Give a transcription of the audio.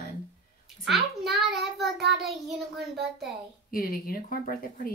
I've not ever got a unicorn birthday. You did a unicorn birthday party?